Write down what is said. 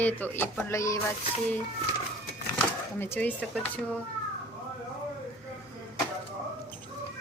તો એ પણ લઈ આવ્યા છે, તમે જોઈ શકો છો.